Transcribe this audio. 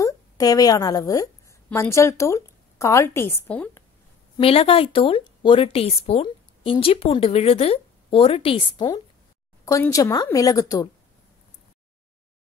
தேவையான அளவு, மஞ்சள் தூள் 1/4 டீஸ்பூன், மிளகாய் தூள் 1 டீஸ்பூன், இஞ்சி பூண்டு விழுது 1 டீஸ்பூன், கொஞ்சமாக மிளகுத்தூள்.